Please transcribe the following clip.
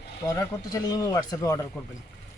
তো অর্ডার করতে চাইলে ইমো হোয়াটসঅ্যাপে অর্ডার করবেন।